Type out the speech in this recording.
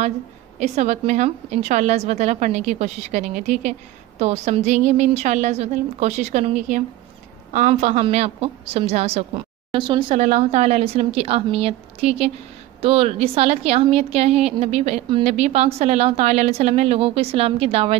आज इस सबक में हम इंशाअल्लाह ताला पढ़ने की कोशिश करेंगे, ठीक है। तो समझेंगे मैं इंशाअल्लाह ताला, कोशिश करूँगी कि हम आम फ़हम में आपको समझा सकूँ। रसूल सल्लल्लाहु ताला अलैहि वसल्लम की अहमियत, ठीक है। तो रिसालत की अहमियत क्या है? नबी पाक सल्लल्लाहु ताला अलैहि वसल्लम ने लोगों को इस्लाम की दावत।